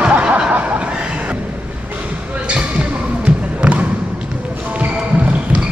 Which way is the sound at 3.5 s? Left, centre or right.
Right.